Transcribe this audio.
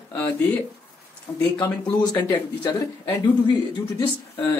They come in close contact with each other, and due to this.